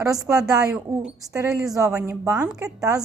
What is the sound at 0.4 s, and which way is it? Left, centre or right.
A woman's voice, centre.